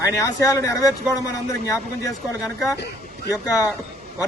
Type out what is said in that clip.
ఆయన ఆశయాలు నెరవేర్చుకోవడం మనందరం జ్ఞాపకం చేసుకోవాలి కనుక ఈ యొక్క.